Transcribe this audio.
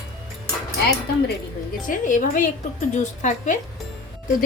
একদম রেডি হয়ে গেছে। এভাবেই একটু একটু জুস থাকবে। তো।